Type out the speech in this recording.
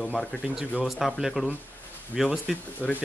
मार्केटिंगची व्यवस्था आपल्याकडून व्यवस्थितरित्या.